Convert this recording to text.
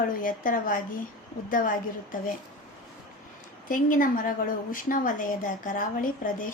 ಎತ್ತರವಾಗಿ ಉದ್ದವಾಗಿರುತ್ತವೆ. ತೆಂಗಿನ ಮರಗಳು ಉಷ್ಣವಲಯದ ಕರಾವಳಿ ಪ್ರದೇಶ.